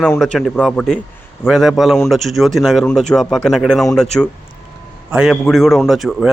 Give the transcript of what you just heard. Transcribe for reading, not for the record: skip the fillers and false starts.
ఉండొచ్చండి ప్రాపర్టీ. వేదాయపాలెం ఉండొచ్చు, జ్యోతి నగర్ ఉండొచ్చు, ఆ పక్కన ఎక్కడైనా ఉండొచ్చు, అయ్యప్ప గుడి కూడా ఉండొచ్చు.